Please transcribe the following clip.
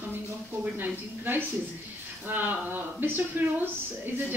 Coming of COVID-19 crisis. Mr. Feroz is a